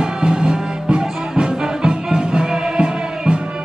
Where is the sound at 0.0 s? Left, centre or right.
Right.